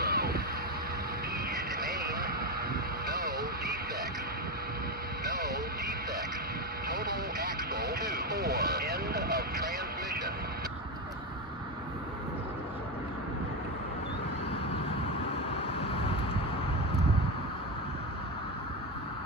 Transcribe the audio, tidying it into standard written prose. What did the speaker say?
East Main. No defects. No defects. Total axle 2 4. End of transmission.